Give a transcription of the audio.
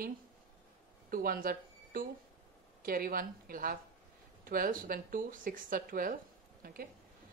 2 ones are 2, carry 1, you'll have 12. So then 2 6 are 12. Okay.